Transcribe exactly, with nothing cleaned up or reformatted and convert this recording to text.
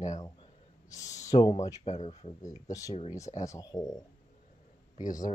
Now so much better for the, the series as a whole, because they're